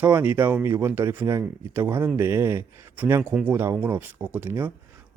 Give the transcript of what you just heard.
서한 이다음이 이번 달에 분양 있다고 하는데 분양 공고 나온 건 없거든요.